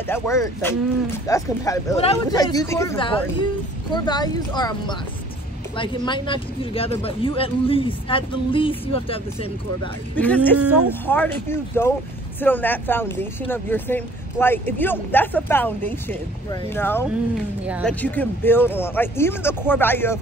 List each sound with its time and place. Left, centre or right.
0.0 s speech: centre
10.1 s speech: centre
17.6 s speech: centre
18.0 s speech: centre